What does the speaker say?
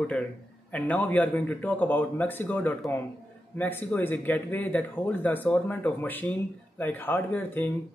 And now we are going to talk about Mexigo.com. Mexigo is a gateway that holds the assortment of machine like hardware thing.